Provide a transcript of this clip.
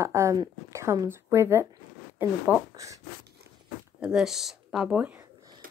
Comes with it in the box. This bad boy.